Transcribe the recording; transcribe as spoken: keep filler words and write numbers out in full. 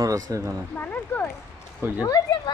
আছে এখানে। বানর কই? ওই যে। ওই যে।